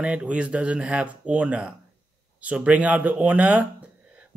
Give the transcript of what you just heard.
Which doesn't have owner. So bring out the owner.